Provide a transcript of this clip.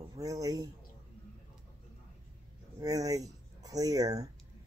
Really, really clear.